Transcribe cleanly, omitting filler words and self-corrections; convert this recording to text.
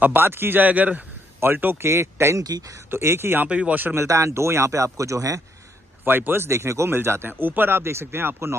अब बात की जाए अगर ऑल्टो K10 की, तो एक ही यहाँ पे भी वॉशर मिलता है एंड दो यहाँ पे आपको जो है वाइपर्स देखने को मिल जाते हैं। ऊपर आप देख सकते हैं आपको।